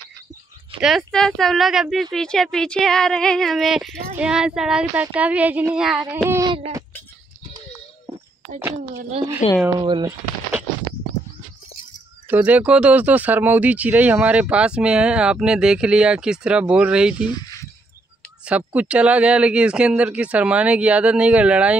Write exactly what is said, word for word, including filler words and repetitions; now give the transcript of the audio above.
दोस्तों सब लोग अभी पीछे पीछे आ रहे हैं, हमें यहाँ सड़क तक का भेजने आ रहे हैं। अच्छा बोलो। बोलो। तो देखो दोस्तों, सरमौदी चिड़ई हमारे पास में है। आपने देख लिया किस तरह बोल रही थी। सब कुछ चला गया लेकिन इसके अंदर की शर्माने की आदत नहीं गई। लड़ाई।